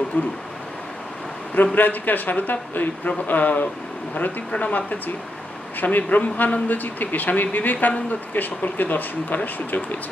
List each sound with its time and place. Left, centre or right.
0.2 s speech: left
1.8 s speech: left
4.5 s speech: left
4.7 s speech: left